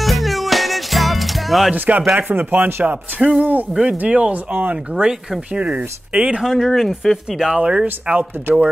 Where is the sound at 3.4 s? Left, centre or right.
Right.